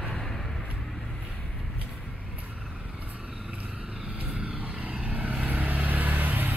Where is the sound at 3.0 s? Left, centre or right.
Right.